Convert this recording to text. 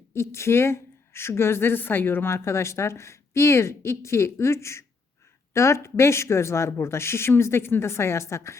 2, şu gözleri sayıyorum arkadaşlar. 1, 2, 3, 4, 5 göz var burada. Şişimizdekini de sayarsak.